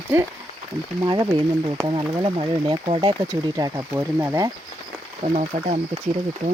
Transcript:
നമുക്ക് മഴ പെയ്യുന്നുണ്ട് കേട്ടോ, നല്ലപോലെ മഴയുണ്ട്. ഞാൻ കുടയൊക്കെ ചൂടിയിട്ടാട്ടോ പോരുന്നത്. അപ്പോൾ നോക്കട്ടെ നമുക്ക് ചീര കിട്ടുമോ.